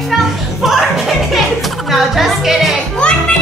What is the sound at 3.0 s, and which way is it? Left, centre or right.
Music, centre.